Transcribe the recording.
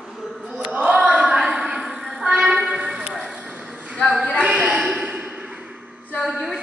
Good boy. Oh, you got it. Time. Go, get up there. So you.